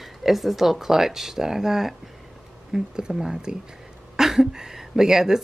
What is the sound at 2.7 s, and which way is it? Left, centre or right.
Speech, right.